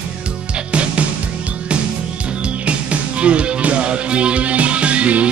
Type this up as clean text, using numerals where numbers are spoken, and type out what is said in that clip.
Bubbla.